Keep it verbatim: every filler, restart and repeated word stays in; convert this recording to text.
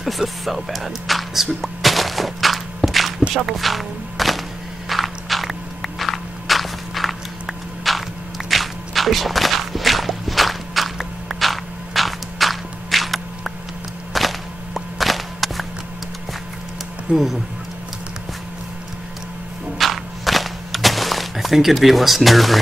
This is so bad. This would... Shovel time. We should. Ooh. I think it'd be less nerve-wracking.